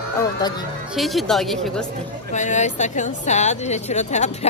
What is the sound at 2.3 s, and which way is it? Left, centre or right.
Speech, left.